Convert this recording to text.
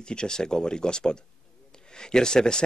Će se, govori Gospod. Jer se veseli.